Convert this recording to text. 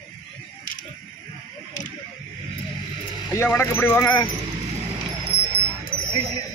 ஐயா வணக்கம், இப்படி வாங்க.